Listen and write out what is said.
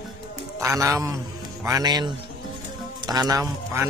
Tanam, panen, tanam, panen.